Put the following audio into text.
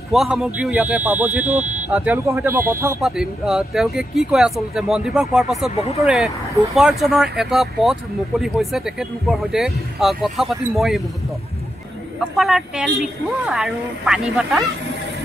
খোৱা সামগ্ৰীও ইয়াতে পাব। যিহেতু তেওঁলোকৰ সৈতে মই কথা পাতিম, তেওঁলোকে কি কয়। আচলতে মন্দিৰভাগ হোৱাৰ পাছত বহুতৰে উপাৰ্জনৰ এটা পথ মুকলি হৈছে। তেখেতলোকৰ সৈতে কথা পাতিম মই এই মুহূৰ্তত। অকল আৰু তেল বিকো আৰু পানী বটল।